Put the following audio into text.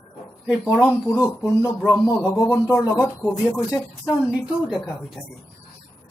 সেই পৰম পুৰুষ পূৰ্ণ ব্ৰহ্ম ভগৱন্তৰ লগত কবিয়ে কৈছে তেওঁৰ নিতৌ দেখা হৈ থাকে।